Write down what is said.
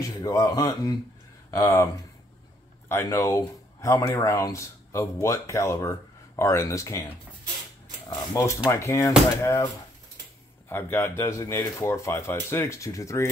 I go out hunting. I know how many rounds of what caliber are in this can. Most of my cans I've got designated for 5.56, 223,